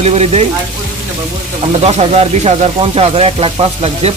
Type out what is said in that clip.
Delivery দেই। আমরা 10,000, 20,000, 50,000, 1 লাখ, 5 লাখ যে।